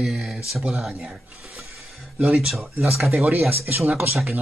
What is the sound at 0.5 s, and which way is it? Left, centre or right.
Speech, centre.